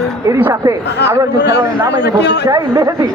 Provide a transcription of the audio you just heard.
এরই সাথে আরো একজন খেলোয়াড়ের নাম আমি বলতে চাই, মেহেদি।